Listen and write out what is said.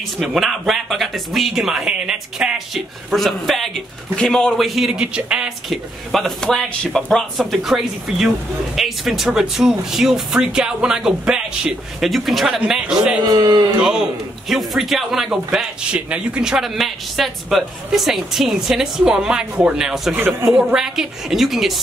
Basement. When I rap, I got this league in my hand. That's cash shit versus a faggot who came all the way here to get your ass kicked by the flagship. I brought something crazy for you. Ace Ventura 2, he'll freak out when I go batshit. Now you can try to match sets. Go. He'll freak out when I go batshit. Now you can try to match sets, but this ain't team tennis. You on my court now. So here the four racket, and you can get